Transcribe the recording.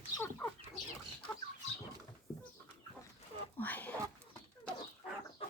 Ой.